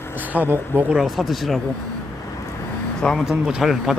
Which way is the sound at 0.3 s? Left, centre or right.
Right.